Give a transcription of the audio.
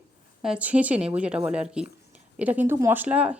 ছেঁচে নেব, যেটা বলে আর কি। এটা কিন্তু মশলা।